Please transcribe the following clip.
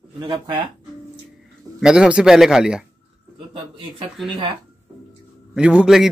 तूने कब खाया? मैं तो सबसे पहले खा लिया। तो तब एक साथ क्यों नहीं खाया? मुझे भूख लगी।